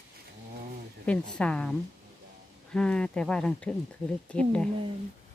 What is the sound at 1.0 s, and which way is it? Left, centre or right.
Speech, centre.